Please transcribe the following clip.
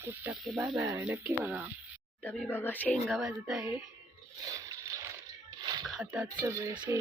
कुठं टाकते. Bye bye, नक्की बघा. आता मी बघा शेंगा भाजत आहे. खातात सगळे.